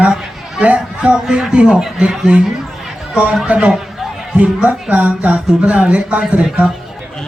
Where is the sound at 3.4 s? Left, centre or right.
Right.